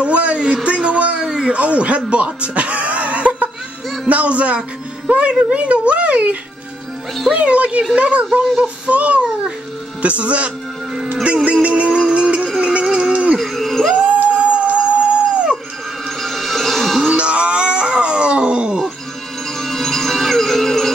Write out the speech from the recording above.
Away! Ding away! Oh, headbutt! Now, Zach, right, ring away! Ring like you've never rung before! This is it! Ding, ding, ding, ding, ding, ding, ding, ding, ding! Woo! No!